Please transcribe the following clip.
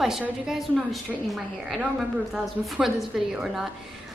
I showed you guys when I was straightening my hair. I don't remember if that was before this video or not.